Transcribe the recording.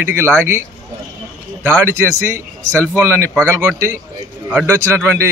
బయటికి లాగి దాడి చేసి సెల్ ఫోన్లన్నీ పగలగొట్టి అడ్డొచ్చినటువంటి.